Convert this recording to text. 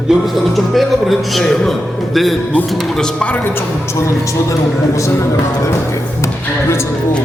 여기다가 좀 백업을 해주시면은 내 노트북으로 해서 빠르게 좀 저는 저대로 보고 생각을 한번 해볼게요. 그래서 또.